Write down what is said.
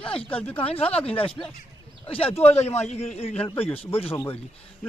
کیٛاہ چھِ کَتھ، بیٚیہِ کانٛہہ اِنصافا گژھِ نہٕ اَسہِ پٮ۪ٹھ۔ أسۍ آے دۄہَے دۄہَے یِوان اِرِگیشن پٔکِو، بٔرِو سا مٲلی۔